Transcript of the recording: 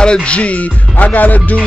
A G. I gotta do.